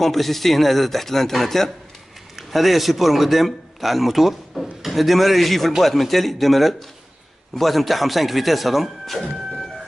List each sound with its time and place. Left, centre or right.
0.0 s a man's voice: centre